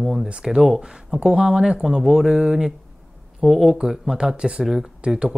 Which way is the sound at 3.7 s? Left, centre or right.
Centre.